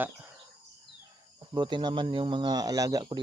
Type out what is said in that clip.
At buti naman yung mga alaga ko.